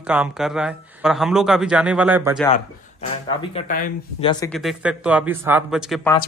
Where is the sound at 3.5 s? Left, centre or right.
Left.